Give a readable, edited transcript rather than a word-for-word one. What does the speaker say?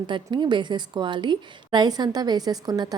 అంతటిని వేసేసుకోవాలి. రైస్ అంతా వేసేసుకున్న.